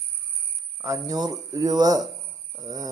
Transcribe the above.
500 രൂപ.